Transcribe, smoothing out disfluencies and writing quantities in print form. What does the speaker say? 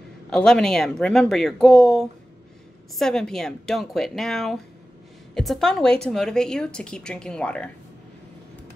11 a.m., remember your goal. 7 p.m., don't quit now. It's a fun way to motivate you to keep drinking water.